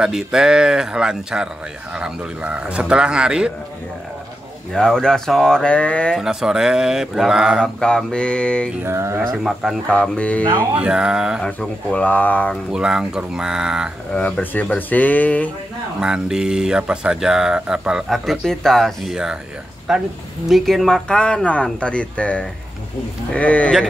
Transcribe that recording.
Tadi teh lancar ya, alhamdulillah. Setelah ngarit? Ya. Ya udah sore. Sudah sore. Udah pulang. Ngarab kambing, ngasih makan kambing. Iya. Langsung pulang. Pulang ke rumah. Bersih-bersih. Mandi apa saja, apa aktivitas. Iya. Kan bikin makanan tadi teh. Jadi.